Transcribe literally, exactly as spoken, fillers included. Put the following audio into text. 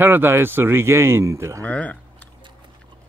Paradise Regained. 네.